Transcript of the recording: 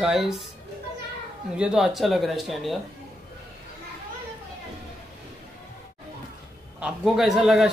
Guys मुझे तो अच्छा लग रहा है स्टैंड यार, आपको कैसा लगा?